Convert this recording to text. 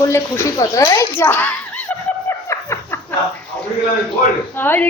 করলে খুশি কত, এই যা।